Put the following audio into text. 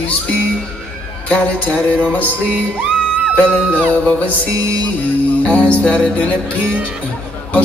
You speak, got it tatted on my sleeve. Fell in love overseas. Ass fatter than a peach.